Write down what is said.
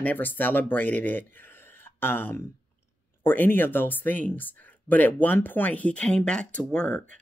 Never celebrated it, or any of those things. But at one point, he came back to work.